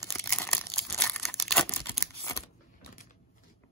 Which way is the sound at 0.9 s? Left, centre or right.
Centre.